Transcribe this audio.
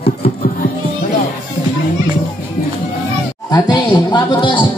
Ate, umabot na si